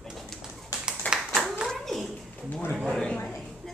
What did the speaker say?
Thank you. Good morning. Good morning. Good morning.